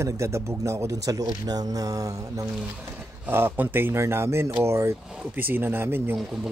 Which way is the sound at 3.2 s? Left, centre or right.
Right.